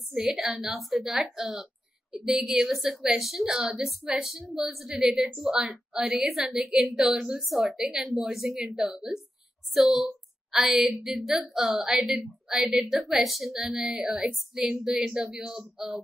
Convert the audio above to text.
Slate, and after that, they gave us a question. This question was related to arrays and like interval sorting and merging intervals. So I did the question and I explained the interviewer.